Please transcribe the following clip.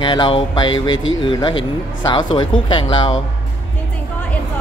ไงเราไปเวทีอื่นแล้วเห็นสาวสวยคู่แข่งเรา จริงๆก็ enjoy.